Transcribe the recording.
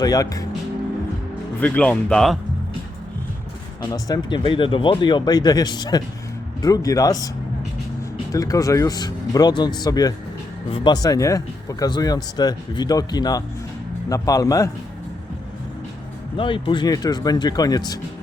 Jak wygląda. A następnie wejdę do wody i obejdę jeszcze drugi raz, tylko że już brodząc sobie w basenie, pokazując te widoki na palmę. No i później to już będzie koniec.